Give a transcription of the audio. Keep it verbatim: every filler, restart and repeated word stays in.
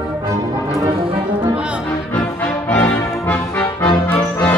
Whoa.